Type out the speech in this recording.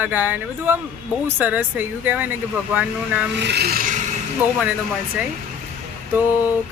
ગયા અને બધું આમ બહુ સરસ થઈ ગયું. કહેવાય ને કે ભગવાનનું નામ બહુ મને તો મજા આવી. તો.